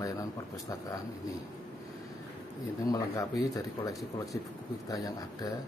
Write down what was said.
Layanan perpustakaan ini. Ini melengkapi dari koleksi-koleksi buku kita yang ada.